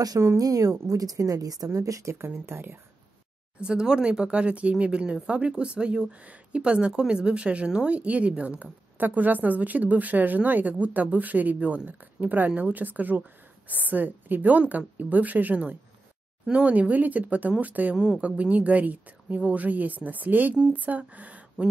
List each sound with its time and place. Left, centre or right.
0.4 s speech: right
2.1 s speech: right
3.6 s speech: centre